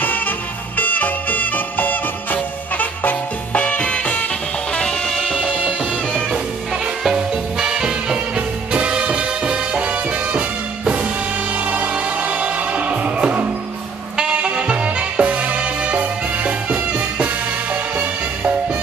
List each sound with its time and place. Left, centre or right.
0.0 s music: left
4.7 s music: centre
5.1 s music: centre
7.0 s music: centre; by 10.4 s right
11.5 s music: right